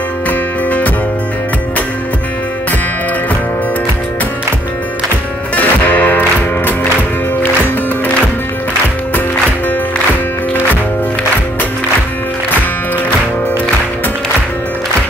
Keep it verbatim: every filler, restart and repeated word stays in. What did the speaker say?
(no speech)